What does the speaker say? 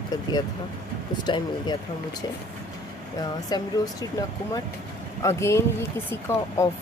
कर दिया था, कुछ टाइम मिल गया था मुझे। सेमी रोस्टेड नाकुमट, अगेन ये किसी का।